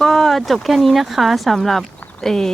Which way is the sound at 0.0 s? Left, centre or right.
Centre.